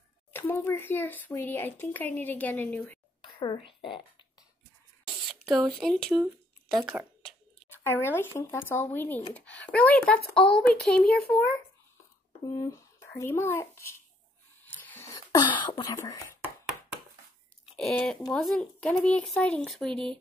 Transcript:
Come over here, sweetie. I think I need to get a new Perfect. This goes into the cart. I really think that's all we need. Really? That's all we came here for? Pretty much. Whatever. It wasn't gonna be exciting, sweetie.